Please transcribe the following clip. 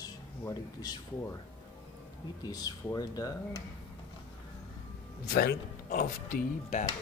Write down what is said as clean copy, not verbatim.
What it is for? It is for the vent of the battery.